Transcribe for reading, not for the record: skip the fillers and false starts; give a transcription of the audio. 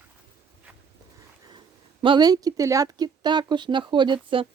Маленькі телятки також знаходяться.